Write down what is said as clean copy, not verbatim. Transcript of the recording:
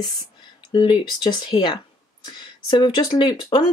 Loops just here. So we've just looped under.